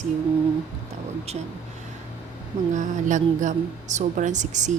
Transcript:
Yung tawag dyan, mga langgam. Sobrang siksik.